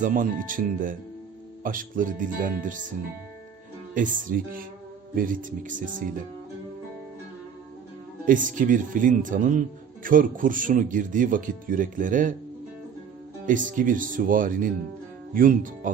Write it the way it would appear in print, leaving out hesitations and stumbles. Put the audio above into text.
Zaman içinde aşkları dillendirsin esrik ve ritmik sesiyle. Eski bir filintanın kör kurşunu girdiği vakit yüreklere, eski bir süvarinin yunt.